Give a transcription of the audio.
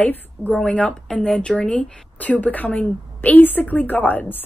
Growing up and their journey to becoming basically gods.